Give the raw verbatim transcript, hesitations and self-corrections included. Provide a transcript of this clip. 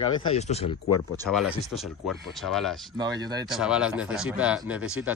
Cabeza y esto es el cuerpo, chavalas, esto es el cuerpo, chavalas. No, yo también tengo Chavalas, necesita, necesita.